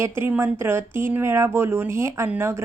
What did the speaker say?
गायत्री मंत्र 3 वेळा बोलून हे अन्न.